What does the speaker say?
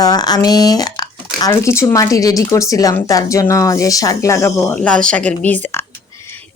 আমি আরও কিছু মাটি রেডি করছিলাম, তার জন্য যে শাক লাগাবো, লাল শাকের বীজ।